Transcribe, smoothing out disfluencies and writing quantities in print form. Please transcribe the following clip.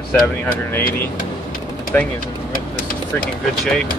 170, 180. Thing is in this freaking good shape.